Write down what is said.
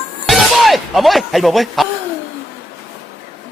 అమ్మాయి, అమ్మాయి, అయ్య బాబోయ్.